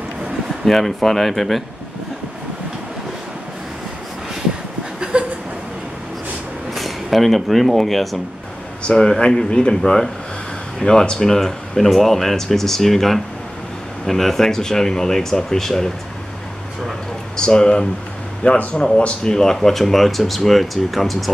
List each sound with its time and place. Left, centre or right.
0.7 s speech: centre
5.1 s a sound: right
6.7 s speech: centre
8.8 s speech: centre
10.8 s speech: centre
17.4 s speech: left
18.4 s speech: left
18.9 s speech: left; by 21.3 s centre